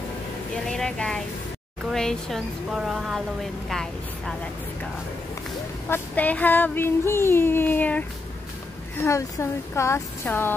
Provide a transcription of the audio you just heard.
See you later, guys. Decorations for Halloween, guys. So let's go. What they have in here? Have some costume.